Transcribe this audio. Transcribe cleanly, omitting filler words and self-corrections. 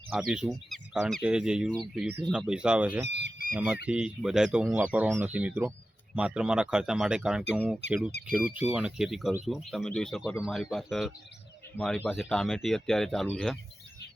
આપીશું, કારણ કે જે યુટ્યુબના પૈસા આવે છે એમાંથી બધાય તો હું વાપરવાનો નથી મિત્રો, માત્ર મારા ખર્ચા માટે, કારણ કે હું ખેડૂત છું અને ખેતી કરું છું. તમે જોઈ શકો તો મારી પાસે ટામેટી અત્યારે ચાલુ છે.